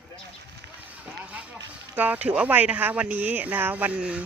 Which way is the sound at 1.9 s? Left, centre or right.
Right.